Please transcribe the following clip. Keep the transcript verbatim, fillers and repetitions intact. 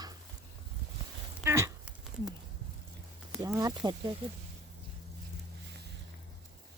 เสียงงัดเห็ดเลย